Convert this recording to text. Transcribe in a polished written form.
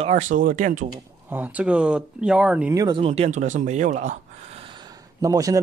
20欧的电阻啊，这个1206的这种电阻呢是没有了啊。那么我现在。